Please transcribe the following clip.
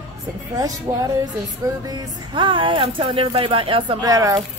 Some fresh waters and smoothies. Hi, I'm telling everybody about El Sombrero.